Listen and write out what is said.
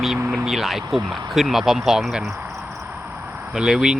มันมีหลายกลุ่มอะขึ้นมาพร้อม ๆ กัน มันเลยวิ่ง